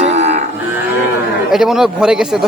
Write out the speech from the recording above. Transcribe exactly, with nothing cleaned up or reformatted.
এটা মনে হয় ভরে গেছে।